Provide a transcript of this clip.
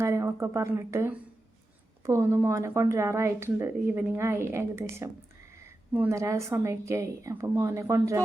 കാര്യങ്ങളൊക്കെ പറഞ്ഞിട്ട് പോന്നു. മോനെ കൊണ്ടുവരാറായിട്ടുണ്ട്. ഈവനിങ് ആയി, ഏകദേശം 3:30 സമയമൊക്കെ ആയി. അപ്പോൾ മോനെ കൊണ്ടുവരാൻ.